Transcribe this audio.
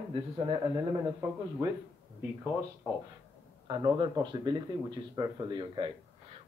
This is an element of focus with because of. Another possibility which is perfectly okay.